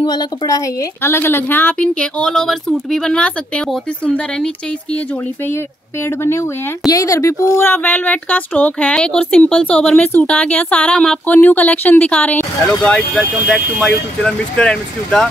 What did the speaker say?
वाला कपड़ा है, ये अलग अलग है। आप इनके all over suit भी बनवा सकते हैं, बहुत ही सुंदर है। नीचे इसकी ये झोली पे ये पेड़ बने हुए हैं। ये इधर भी पूरा वेलवेट का स्टॉक है। एक और सिंपल सोबर में सूट आ गया। सारा हम आपको न्यू कलेक्शन दिखा रहे हैं। Hello guys, welcome back to my YouTube channel Mister and Mrs Hooda.